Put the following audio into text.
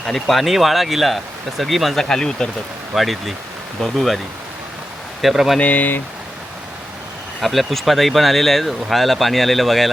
आणि पाणी वाळा गेला तर सगळी माणसं खाली उतरतात वाडीतली बघू गादी. त्याप्रमाणे आपल्या पुष्पाताई पण आलेल्या आहेत व्हाळाला पाणी आलेलं बघायला.